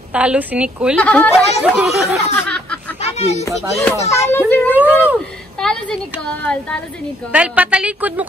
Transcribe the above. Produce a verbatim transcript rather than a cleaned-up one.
Talo si Nicole. Talo si Nicole. Talo si Nicole. Talo si Nicole. Dahil patalikod mo.